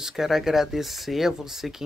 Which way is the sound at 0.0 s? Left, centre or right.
Centre.